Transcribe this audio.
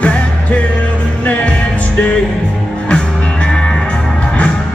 Back till the next day.